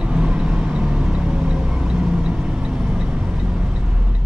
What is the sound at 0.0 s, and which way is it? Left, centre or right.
Vehicle, centre.